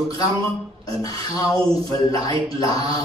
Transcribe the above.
Programm, en Haufe Leit